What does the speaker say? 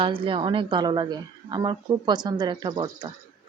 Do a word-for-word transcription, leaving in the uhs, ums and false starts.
ভাজলে অনেক ভালো লাগে। আমার খুব পছন্দের একটা ভর্তা।